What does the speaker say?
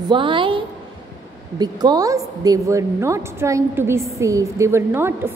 Why? Because they were not trying to be safe. They were not